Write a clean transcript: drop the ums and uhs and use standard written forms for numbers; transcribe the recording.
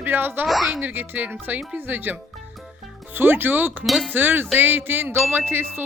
Biraz daha peynir getirelim sayın pizzacım. Sucuk, mısır, zeytin, domates.